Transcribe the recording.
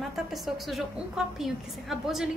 Matar a pessoa que sujou um copinho que você acabou de limpar.